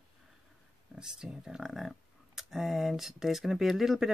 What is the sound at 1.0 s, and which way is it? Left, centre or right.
Speech, centre.